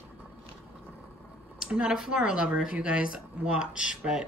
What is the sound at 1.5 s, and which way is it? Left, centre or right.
A woman's voice, centre.